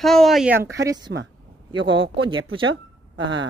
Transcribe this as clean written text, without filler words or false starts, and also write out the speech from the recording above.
하와이안 카리스마. 요거 꽃 예쁘죠? 아.